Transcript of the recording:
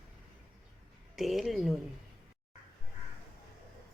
তেল, নুন।